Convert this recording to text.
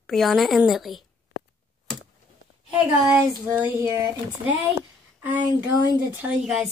Brianna and Lily. Hey guys, Lily here, and today I'm going to tell you guys